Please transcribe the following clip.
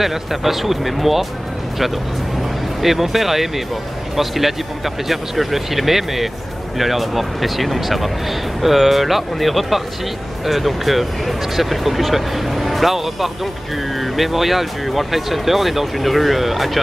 Hein, c'est un fast-food, mais moi, j'adore. Et mon père a aimé, bon, je pense qu'il l'a dit pour me faire plaisir parce que je le filmais, mais il a l'air d'avoir apprécié, donc ça va. Là, on est reparti, donc, est-ce que ça fait le focus? Ouais. Là, on repart donc du mémorial du World Trade Center, on est dans une rue à.